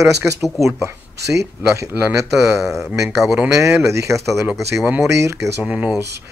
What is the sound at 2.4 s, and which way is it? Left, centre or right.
Speech, centre.